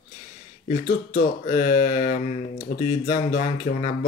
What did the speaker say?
Il tutto utilizzando anche una